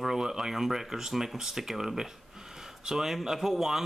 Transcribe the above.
With Ironbreakers to make them stick out a bit. So I put one